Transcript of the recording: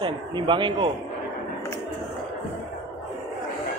Nimbangin ko.